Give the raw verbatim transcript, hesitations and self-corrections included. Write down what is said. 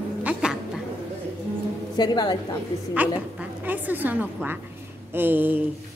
A tappa. Si arriva alla tappa, A tappa. Adesso sono qua e.